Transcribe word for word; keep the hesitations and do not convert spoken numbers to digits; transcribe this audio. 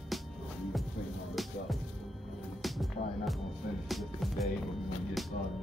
We clean all this up. We're probably not gonna finish this today, but we're gonna get started.